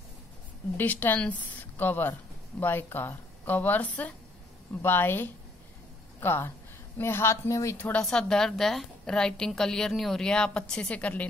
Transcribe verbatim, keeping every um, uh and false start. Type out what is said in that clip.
Distance cover by car, covers by car. मेरे हाथ में वही थोड़ा सा दर्द है, राइटिंग क्लियर नहीं हो रही है, आप अच्छे से कर लेना।